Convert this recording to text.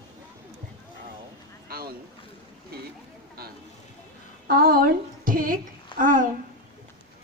Aon thik ang. Aon thik ang.